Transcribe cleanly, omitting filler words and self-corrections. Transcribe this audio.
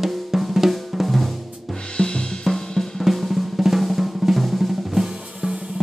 (no speech)